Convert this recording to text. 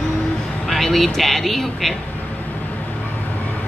Riley, Daddy, okay.